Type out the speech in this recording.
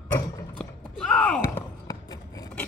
Ow!